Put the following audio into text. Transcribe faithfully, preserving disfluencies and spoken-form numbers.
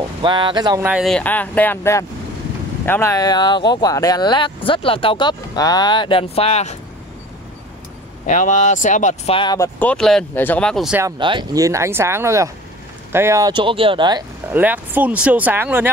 Và cái dòng này thì à, đèn đèn. Em này có quả đèn led rất là cao cấp. Đấy, đèn pha. Em sẽ bật pha, bật cốt lên để cho các bác cùng xem. Đấy, nhìn ánh sáng nó kìa. Cái chỗ kia đấy, led full siêu sáng luôn nhá.